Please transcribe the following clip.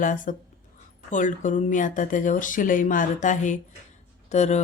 असं फोल्ड करून मी आता त्याच्यावर शिलाई मारत आहे. तर.